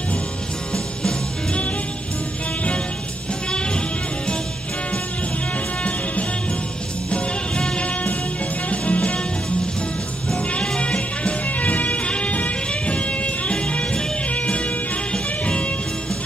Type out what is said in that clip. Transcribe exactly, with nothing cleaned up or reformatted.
(no speech)